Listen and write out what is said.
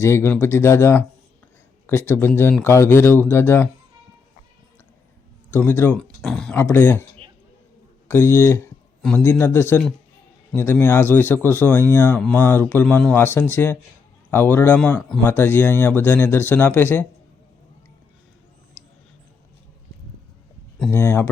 જય ગણપતિ દાદા, કષ્ટભંજન કાળભૈરવ દાદા. તો મિત્રો, આપણે કરીએ મંદિરના દર્શન. ને તમે આ જોઈ શકો છો, અહીંયા મા રૂપલમાનું આસન છે. આ ઓરડામાં માતાજી અહીંયા બધાને દર્શન આપે છે. ને આપણે.